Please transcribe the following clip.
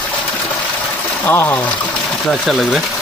हाँ, इतना अच्छा लग रहा है।